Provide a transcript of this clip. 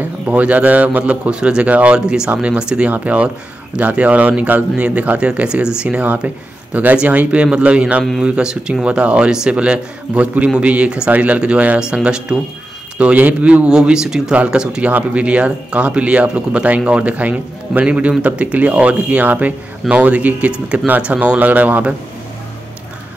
बहुत ज़्यादा मतलब खूबसूरत जगह है। और देखिए सामने मस्जिद है यहाँ पे, और जाते हैं और निकालने दिखाते हैं कैसे कैसे सीन है वहाँ पे। तो गाइस यहीं पे मतलब हिना मूवी का शूटिंग हुआ था। और इससे पहले भोजपुरी मूवी ये खेसारी लाल का जो है संघर्ष 2, तो यहीं पे भी वो भी शूटिंग थोड़ा हल्का शूटिंग यहाँ पे भी लिया। कहाँ पे लिया आप लोग को बताएंगे और दिखाएंगे बनी वीडियो में, तब तक के लिए। और देखिए यहाँ पे नाव देखिए कितना अच्छा नाव लग रहा है वहाँ पे।